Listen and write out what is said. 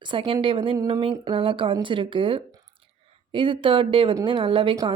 Second day வந்து இன்னுமே நல்லா காஞ்சிருக்கு. இது தேர்ட் டே வந்து நல்லாவே.